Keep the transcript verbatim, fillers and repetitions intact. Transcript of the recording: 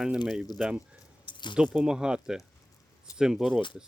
І будемо допомагати з цим боротися.